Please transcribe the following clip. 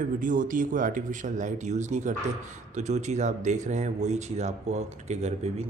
Video होती है, कोई artificial light use नहीं करते, तो जो चीज़ आप देख रहे हैं वही चीज़ आपको आपके घर पे भी।